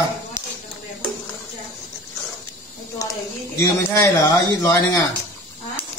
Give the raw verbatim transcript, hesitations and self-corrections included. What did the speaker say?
ยืมไม่ใช่เหรอยี่ร้อยนึงอ่ะ ฮะ